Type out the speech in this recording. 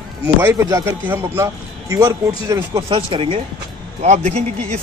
mobile पर जाकर के हम अपना QR code से जब इसको सर्च करेंगे तो आप देखेंगे कि इस